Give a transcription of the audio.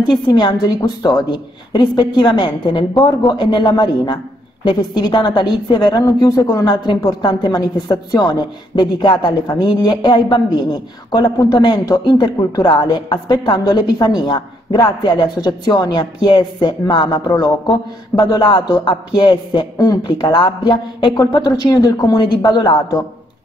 Santissimi Angeli Custodi, rispettivamente nel Borgo e nella Marina. Le festività natalizie verranno chiuse con un'altra importante manifestazione dedicata alle famiglie e ai bambini, con l'appuntamento interculturale Aspettando l'Epifania, grazie alle associazioni APS Mama Proloco, Badolato APS Unpli Calabria e col patrocinio del Comune di Badolato.